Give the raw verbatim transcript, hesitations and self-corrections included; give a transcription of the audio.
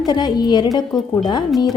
ನಂತರ ಈ ಎರಡಕ್ಕೂ ಕೂಡ ನೀರು.